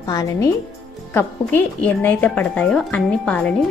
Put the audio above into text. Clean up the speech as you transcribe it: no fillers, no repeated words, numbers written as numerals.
పాలని కప్పుకి ఎన్నైతే పడతాయో అన్ని పాలని.